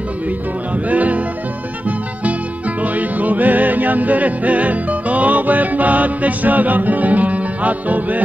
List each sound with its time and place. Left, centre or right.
0.8 s music: right
2.8 s music: right